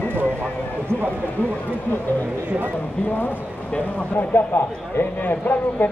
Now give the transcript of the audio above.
Tenemos una etapa en Fralupe.